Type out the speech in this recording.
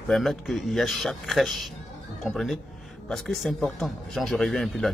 Permettre qu'il y ait chaque crèche, vous comprenez? Parce que c'est important. Genre, je reviens un peu là.